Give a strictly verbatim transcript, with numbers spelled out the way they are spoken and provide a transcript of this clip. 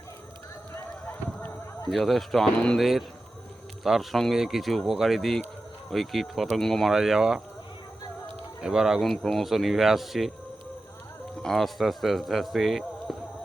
যথেষ্ট আনন্দের, তার সঙ্গে কিছু উপকারী দিক, ওই কীট পতঙ্গ মারা যাওয়া। এবার আগুন ক্রমশ নিভে আসছে আস্তে আস্তে আস্তে আস্তে।